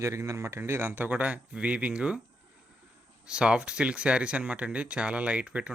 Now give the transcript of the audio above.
జరిగిందనమాట అండి. ఇదంతా కూడా weaving soft silk saris అనమాట అండి. చాలా లైట్ వెయిట్.